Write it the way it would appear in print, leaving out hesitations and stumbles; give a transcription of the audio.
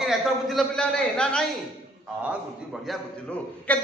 ଏଥର ବୁଝିଲ ପିଲାମାନେ ନା ନାଇଁ? ହଁ, ବୁଝି, ବଢିଆ ବୁଝିଲୁ। କେତେ?